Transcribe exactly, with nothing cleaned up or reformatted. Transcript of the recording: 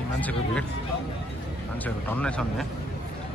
मान्छेको भिड, मान्छेहरू टन्नै छन् यहाँ।